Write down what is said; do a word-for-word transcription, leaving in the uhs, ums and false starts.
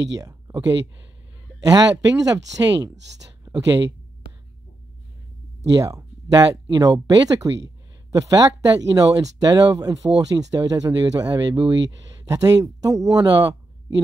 Media, okay? It had, things have changed, okay? Yeah, that, you know, basically, the fact that, you know, instead of enforcing stereotypes from the original anime movie, that they don't wanna, you